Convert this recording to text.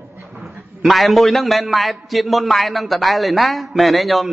ម៉ែមួយហ្នឹងមិនមែនម៉ែជាតិមុនម៉ែហ្នឹងដដែលទេណា មែនទេញោម?